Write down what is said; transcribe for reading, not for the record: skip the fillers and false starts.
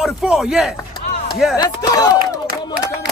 44, yeah. Yeah. Let's go.